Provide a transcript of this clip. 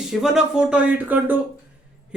ಶಿವನ ಫೋಟೋ ಇಟ್ಕೊಂಡು.